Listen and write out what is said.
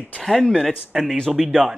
10 minutes and these will be done.